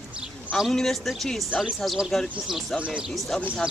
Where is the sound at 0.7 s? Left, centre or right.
Centre.